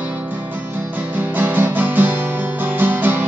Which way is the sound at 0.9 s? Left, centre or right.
Right.